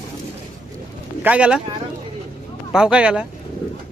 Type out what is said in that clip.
काय गेला भाव? काय गेला?